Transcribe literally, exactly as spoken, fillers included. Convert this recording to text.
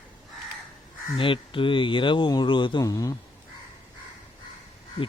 நேற்று இரவு முழுவதும்.